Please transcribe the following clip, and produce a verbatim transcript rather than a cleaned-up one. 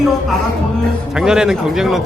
작년에는 경쟁론.